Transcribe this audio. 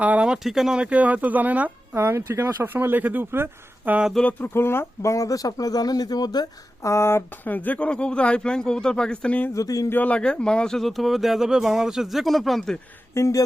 আর আমার ঠিকানা অনেকে হয়তো জানে না, আমি ঠিকানা সবসময় লিখে দিই উপরে, দৌলতপুর, খুলনা, বাংলাদেশ, আপনারা জানেন ইতিমধ্যে। আর যে কোনো কবুতর, হাই ফ্লাইং কবুতর পাকিস্তানি যদি ইন্ডিয়া লাগে, বাংলাদেশে যৌথভাবে দেওয়া যাবে, বাংলাদেশের যে কোনো প্রান্তে, ইন্ডিয়া।